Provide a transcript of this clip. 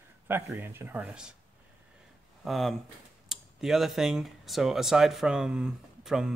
factory engine harness. The other thing, so aside from